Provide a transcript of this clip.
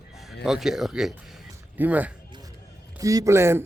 Okay, ဒီမှာ key plan.